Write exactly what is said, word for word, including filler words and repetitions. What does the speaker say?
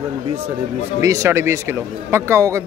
बीस साढ़े बीस। बीस साढ़े बीस किलो पक्का होगा।